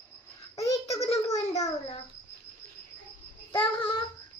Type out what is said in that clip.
একটুখানি ফোন দাও না।